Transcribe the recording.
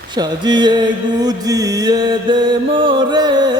সাজিয়ে গুজিয়ে দে মোরে।